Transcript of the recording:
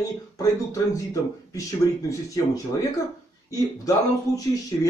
Они пройдут транзитом пищеварительную систему человека. И в данном случае щавель.